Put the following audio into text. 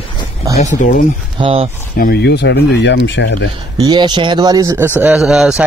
ऐसे तोड़ो ना। हाँ, यो साइड जो या शहद है, ये शहद वाली।